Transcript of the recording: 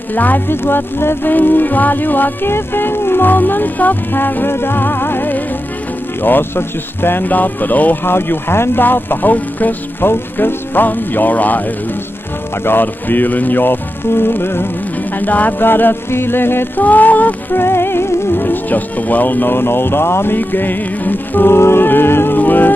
Life is worth living while you are giving moments of paradise. You're such a standout, but oh, how you hand out the hocus pocus from your eyes. I got a feeling you're fooling. And I've got a feeling it's all a frame. It's just the well-known old army game, fooling with